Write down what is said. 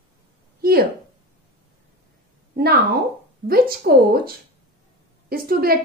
Here. Now, which coach is to be